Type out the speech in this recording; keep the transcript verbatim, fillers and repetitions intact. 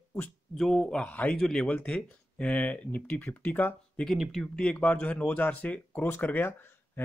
उस जो हाई जो लेवल थे निफ्टी फिफ्टी का, देखिए निफ्टी फिफ्टी एक बार जो है नौ हज़ार से क्रॉस कर गया।